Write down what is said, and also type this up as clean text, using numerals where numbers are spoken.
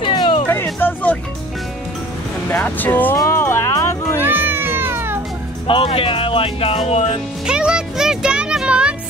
Hey, it does look. It matches. Whoa, Adley. Wow. Okay, I like that one. Hey, look, there's Dad and Mom's.